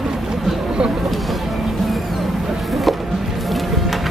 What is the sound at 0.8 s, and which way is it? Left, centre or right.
Vehicle, right.